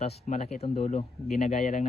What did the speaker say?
Tapos malaki itong dulo. Ginagaya lang.